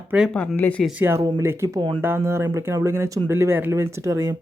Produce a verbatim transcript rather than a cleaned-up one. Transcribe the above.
അപ്പോഴേ പറഞ്ഞില്ലേ ചേച്ചി ആ റൂമിലേക്ക് പോകണ്ടെന്ന് പറയുമ്പോഴേക്കും അവളിങ്ങനെ ചുണ്ടിൽ വിരൽ വലിച്ചിട്ട് പറയും.